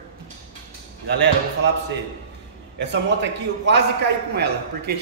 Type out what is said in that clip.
Galera, eu vou falar pra você. Essa moto aqui eu quase caí com ela, porque